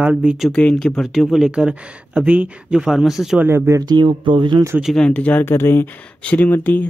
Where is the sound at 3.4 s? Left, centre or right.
Right.